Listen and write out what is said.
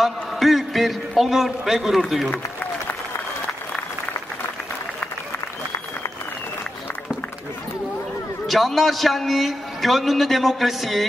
Büyük bir onur ve gurur duyuyorum. Canlar Şenliği, gönlünde demokrasiyi,